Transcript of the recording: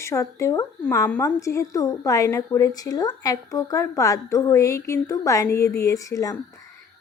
সত্ত্বেও মাম্মাম যেহেতু বায়না করেছিল, এক প্রকার বাধ্য হয়েই কিন্তু বানিয়ে দিয়েছিলাম।